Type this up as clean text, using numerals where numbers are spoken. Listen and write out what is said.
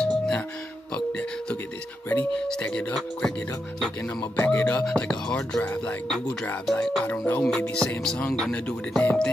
Nah, fuck that. Look at this. Ready? Stack it up, crack it up. Looking, I'ma back it up like a hard drive, like Google Drive, like I don't know, maybe Samsung gonna do the damn thing.